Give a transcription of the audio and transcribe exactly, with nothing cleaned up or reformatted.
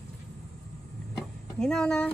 然后呢？